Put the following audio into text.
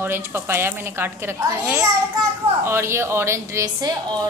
Orange papaya मैंने काट के रखा है और ये ऑरेंज ड्रेस है। और।